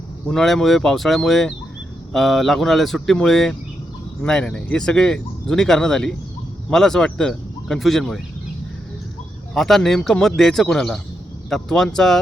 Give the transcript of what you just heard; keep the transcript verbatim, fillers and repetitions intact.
उन्हाळ्यामुळे, पावसाळ्यामुळे, अ, लागून आल्या सुट्टीमुळे? नाही नाही नाही, हे सगळे जुनी कारणं झाली. मला असं वाटतं कन्फ्युजनमुळे. आता नेमकं मत द्यायचं कोणाला? तत्वांचा.